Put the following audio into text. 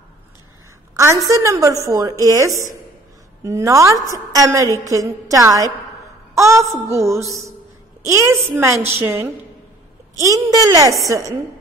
Answer number 4 is North American type of goose is mentioned in the lesson.